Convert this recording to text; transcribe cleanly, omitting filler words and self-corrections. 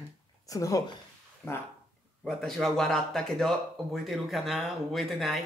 まあ、私は笑ったけど、覚えてるかな？覚えてない。